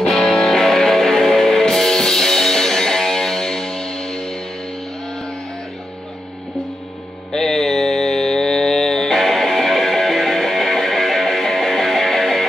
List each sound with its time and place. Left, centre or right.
0.1 s music: centre
7.3 s music: centre